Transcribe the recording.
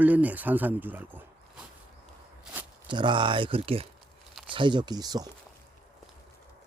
놀랬네. 산삼인 줄 알고. 짜라이 그렇게 사이좋게 있어.